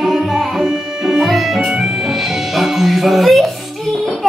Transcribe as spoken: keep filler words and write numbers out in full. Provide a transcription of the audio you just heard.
Pak kuiva.